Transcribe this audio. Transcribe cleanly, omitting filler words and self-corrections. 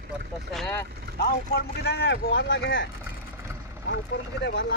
કરતો છે ને. હા, ઉપર મૂકી દે ને, વાર લાગે હે. હા, ઉપર મૂકી દે, વાર લાગે.